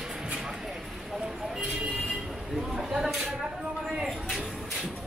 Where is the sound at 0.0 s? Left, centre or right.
Centre.